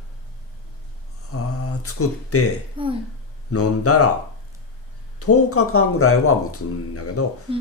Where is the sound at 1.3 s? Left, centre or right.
Left.